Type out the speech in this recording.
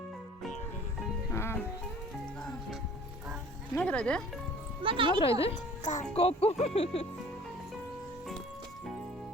ஆ, என்னதுடா இது? என்னதுடா இது? கோகோ.